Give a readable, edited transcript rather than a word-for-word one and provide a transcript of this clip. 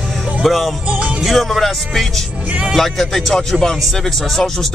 But you remember that speech like that they taught you about in civics or social studies?